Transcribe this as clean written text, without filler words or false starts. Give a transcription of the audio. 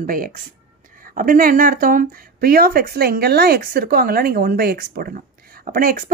By X அப்படின்னா என்ன அர்த்தம்? பி ஆஃப் எக்ஸில் எங்கெல்லாம் எக்ஸ் இருக்கோ அங்கெல்லாம் நீங்கள் 1 பை எக்ஸ் போடணும். அப்படின்னா எக்ஸ்.